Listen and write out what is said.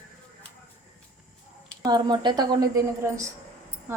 6 ಮೊಟ್ಟೆ ತಗೊಂಡಿದ್ದೀನಿ ಫ್ರೆಂಡ್ಸ್.